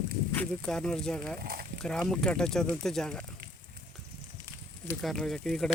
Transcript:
ಇದು ಕಾರ್ನರ್ ಜಾಗ, ಗ್ರಾಮಕ್ಕೆ ಅಟ್ಯಾಚ್ ಆದಂಥ ಜಾಗ. ಇದು ಕಾರ್ನರ್ ಜಾಗ. ಈ ಕಡೆ.